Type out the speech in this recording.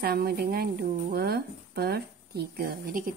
Sama dengan 2/3. Jadi kita